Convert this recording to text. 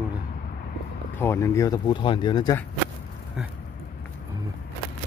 ถอนอย่างเดียวตะปูถอนอย่างเดียวนะจ๊ะ